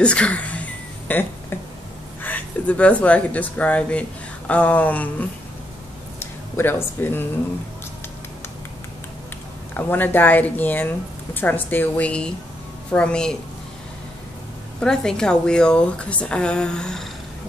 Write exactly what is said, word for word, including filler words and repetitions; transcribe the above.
Describe it. It's the best way I can describe it. Um, what else been? I want to diet again. I'm trying to stay away from it, but I think I will, 'cause uh, I